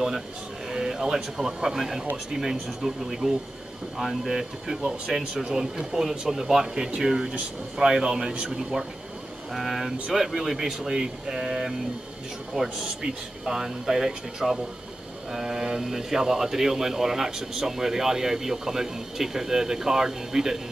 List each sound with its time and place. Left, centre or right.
0.7 s speech: centre
5.9 s speech: centre; by 12.7 s right
13.0 s speech: centre